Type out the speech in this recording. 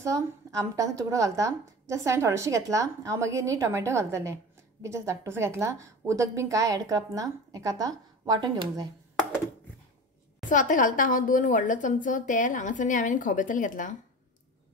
So आमटाचो तुकडो घालता, just हांवें थोडेशें घेतला. हांव मागीर न्ही टोमॅटो घालतलें, जस्ट धाकटोसो घेतला, उदक बीन कांय एड करप ना. हेका आतां वांटून घेवंक जाय. सो आतां घालता हांव 2 व्हडलो चमचो तेल. हांगासर न्ही हांवें खोबरें तेल घेतलां.